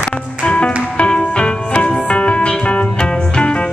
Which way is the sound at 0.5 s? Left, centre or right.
Left.